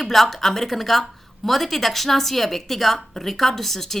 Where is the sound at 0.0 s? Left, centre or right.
Centre.